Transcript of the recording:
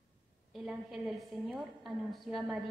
El ángel del Señor anunció a María.